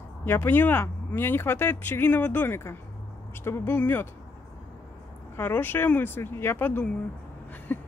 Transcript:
Я поняла, у меня не хватает пчелиного домика, чтобы был мед. Хорошая мысль, я подумаю.